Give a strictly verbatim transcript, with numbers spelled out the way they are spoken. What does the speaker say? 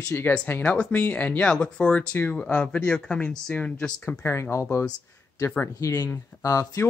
Appreciate you guys hanging out with me, and yeah, look forward to a video coming soon just comparing all those different heating uh, fuels.